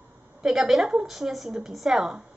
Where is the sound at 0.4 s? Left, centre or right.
Centre.